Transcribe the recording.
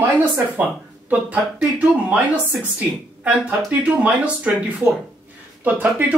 Minus F1, तो 32 minus 16 and 32 minus 24, तो 32।